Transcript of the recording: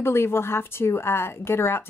Believe we'll have to get her out.